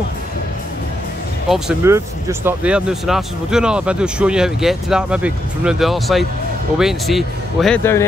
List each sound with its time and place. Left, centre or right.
1.5 s speech: centre